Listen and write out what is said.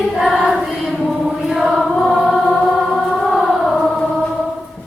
Вітатиму його.